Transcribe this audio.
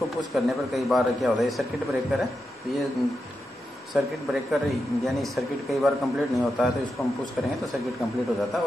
Push करने पर कई बार क्या होता है, ये सर्किट ब्रेकर है, तो ये सर्किट ब्रेकर यानी सर्किट कई बार कंप्लीट नहीं होता है, तो इसको हम पुश करेंगे तो सर्किट कंप्लीट हो जाता है।